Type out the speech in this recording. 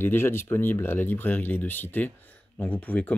Il est déjà disponible à la librairie Les Deux Cités, donc vous pouvez